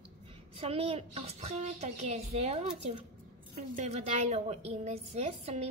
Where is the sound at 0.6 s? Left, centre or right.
Right.